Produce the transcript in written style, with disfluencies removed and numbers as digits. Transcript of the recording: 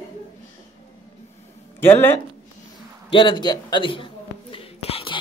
Gel lan. Gel hadi gel. Hadi. Gel gel.